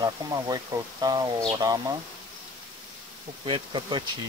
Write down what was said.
Acum voi căuta o ramă cu puiet căpăcit.